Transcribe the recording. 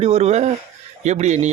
வருவ? எப்படி நீ?